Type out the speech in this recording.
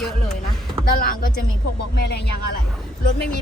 เยอะเลยนะ ด้านล่างก็จะมีพวกบล็อกแม่แรงยางอะไร รถไม่มี